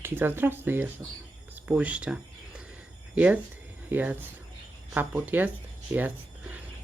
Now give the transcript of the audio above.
Jaki zazdrosny jest. Spójrzcie. Jest, jest. Paput jest, jest.